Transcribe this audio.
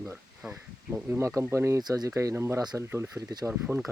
बरं. हो. मग विमा कंपनीचा जे काही नंबर असेल टोल फ्री, त्याच्यावर फोन करा.